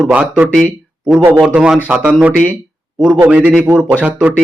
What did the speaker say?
72টি, Purba Bardhaman 57টি, Purba Medinipur 75টি।